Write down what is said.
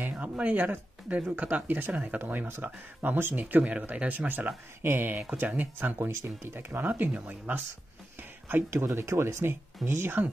あんまりやられる方いらっしゃらないかと思いますが、まあ、もしね、興味ある方いらっしゃいましたら、こちらね、参考にしてみていただければなというふうに思います。はい、ということで今日はですね、2時半。